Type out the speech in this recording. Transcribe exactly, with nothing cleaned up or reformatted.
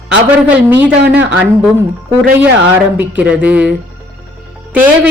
அவர்கள் மீதான அன்பும் குறைய ஆரம்பிக்கிறது. தேவை.